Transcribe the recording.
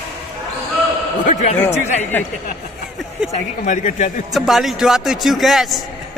Oh, 27 saiki. Saiki kembali ke 27. Kembali 27, guys.